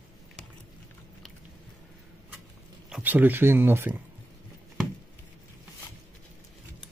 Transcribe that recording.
Absolutely nothing.